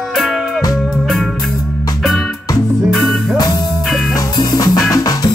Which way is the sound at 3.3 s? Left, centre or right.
Left.